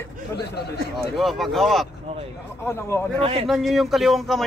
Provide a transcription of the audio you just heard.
Mabilis, mabilis. Oh, di ba? Paghawak. Okay. Ako nakuha ko na. Pero tignan nyo yung kaliwang kamay.